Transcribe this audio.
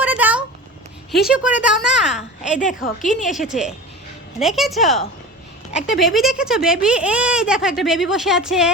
করে দাও, হিসু করে দাও না। এই দেখো কি নিয়ে এসেছে, দেখেছো? একটা বেবি দেখেছো? বেবি, এই দেখো একটা বেবি বসে আছে।